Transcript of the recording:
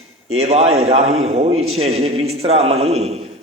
એવાય રાહી હોય છે જે બિસ્તરા મહી.